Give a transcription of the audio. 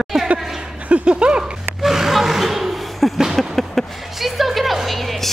Look. She's so good at waiting.